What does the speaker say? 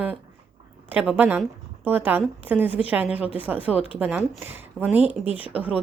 Треба банан, платан, це незвичайний жовтий солодкий банан. Вони більш грубі.